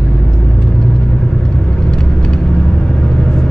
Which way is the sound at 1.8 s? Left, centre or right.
Left.